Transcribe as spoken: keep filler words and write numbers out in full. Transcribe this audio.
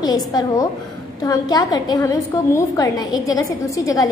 Place पर हो तो हम क्या करते हैं, हमें उसको मूव करना है एक जगह से दूसरी जगह।